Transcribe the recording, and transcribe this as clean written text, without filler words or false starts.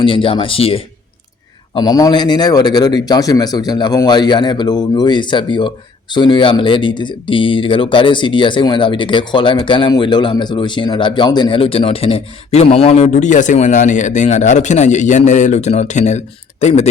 ကျင်ကြားမှာရှိတယ်။မောင်မောင်လွင်အနေနဲ့တော့တကယ်လို့ဒီပြောင်းရွှေ့မယ်ဆိုရင်လမ်ဖုန်ဝါရီယာနဲ့ဘယ်လိုမျိုးတွေဆက်ပြီးတော့ဆွေးနွေးရမလဲ။ဒီတကယ်လို့ကာဒစ်စီတီကစိတ်ဝင်စားပြီးတကယ်ခေါ်လိုက်မယ်ကမ်းလှမ်းမှုတွေလုပ်လာမယ်ဆိုလို့ရှိရင်တော့ဒါပြောင်းသင့်တယ်လို့ကျွန်တော်ထင်တယ်။ပြီးတော့မောင်မောင်လွင်ဒုတိယစိတ်ဝင်စားနေတဲ့အသင်းကဒါတော့ဖြစ်နိုင်ခြေအရမ်းနည်းတယ်လို့ကျွန်တော်ထင်တယ်။တိတ်မ